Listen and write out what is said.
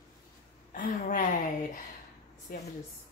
All right. See, I'm just